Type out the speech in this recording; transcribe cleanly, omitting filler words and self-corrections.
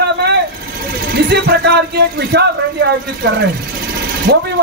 में इसी प्रकार की एक विशाल रैली आयोजित कर रहे हैं, वो भी।